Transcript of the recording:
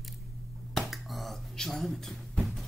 July 11th.